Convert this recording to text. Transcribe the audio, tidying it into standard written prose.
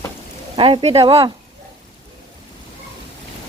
ไปปิดแล้วบ่